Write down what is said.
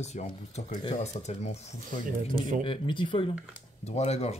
Si en booster collector, elle sera tellement full foil. Et attention. Mythic foil, hein. Droit à la gorge.